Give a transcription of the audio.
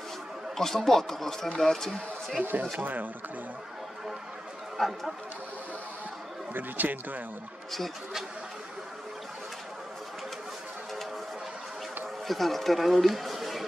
Costa un botto, costa andarci. Sì? 100 euro, credo. Quanto? Più di 100 euro. Sì. Che fanno? Atterrano lì?